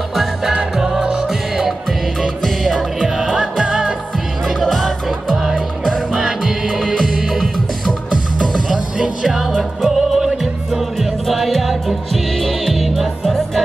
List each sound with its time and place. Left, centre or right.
0.5 s music: centre
2.2 s music: centre
3.2 s music: centre
4.6 s music: centre
5.3 s music: centre
7.2 s music: centre
8.7 s music: right
9.2 s music: centre
10.7 s music: centre